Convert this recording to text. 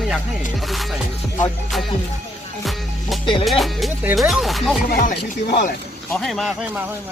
ไม่อยากให้เอาไปใส่ เอาจริง ผมเตะเลยเนี่ย เออเตะแล้ว พี่ซื้อมาเท่าไหร่พี่ซื้อมาเท่าไหร่ เขาให้มาเขาให้มาเขาให้มา